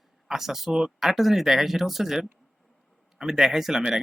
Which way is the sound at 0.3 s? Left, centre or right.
Centre.